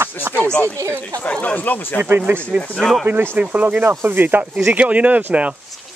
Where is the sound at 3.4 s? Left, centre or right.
Right.